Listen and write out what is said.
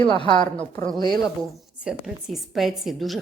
Гарно пролила, бо при цій спеції дуже.